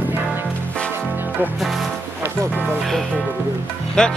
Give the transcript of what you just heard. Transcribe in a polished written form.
I saw somebody over here. That